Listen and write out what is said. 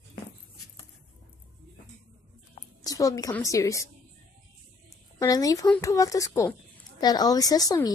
This will become a series. When I leave home to walk to school, Dad always says to me,